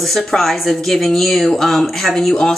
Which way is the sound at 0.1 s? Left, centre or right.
Centre.